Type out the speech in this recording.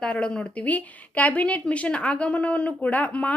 ನೋಡ್ತೀವಿ. Cabinet mission ಆಗಮನವನ್ನು ಕೂಡ.